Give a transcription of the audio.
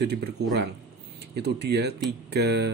Jadi berkurang. Itu dia tiga.